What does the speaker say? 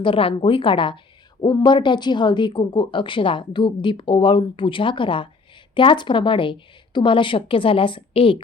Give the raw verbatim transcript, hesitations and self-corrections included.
रांगोळी काढा. उंबरठ्याची हळदी कुंकू अक्षदा धूप दीप ओवाळून पूजा करा. त्याचप्रमाणे तुम्हाला शक्य झाल्यास एक.